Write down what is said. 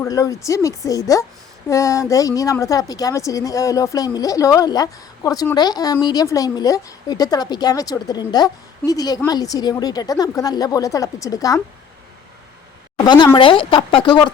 ചൂടുവെള്ളം ഒഴിച്ച് മിക്സ് ചെയ്ത് ഇത് ഇനി നമ്മൾ തിളപ്പിക്കാൻ വെച്ചിരുന്ന ലോ ഫ്ലെയിമിൽ, ലോ അല്ല, കുറച്ചും കൂടെ മീഡിയം ഫ്ലെയിമിൽ ഇട്ട് തിളപ്പിക്കാൻ വെച്ച് കൊടുത്തിട്ടുണ്ട്. ഇനി ഇതിലേക്ക് മല്ലിച്ചീരയും കൂടി ഇട്ടിട്ട് നമുക്ക് നല്ലപോലെ തിളപ്പിച്ചെടുക്കാം. അപ്പോൾ നമ്മുടെ കപ്പക്ക് കുറച്ച്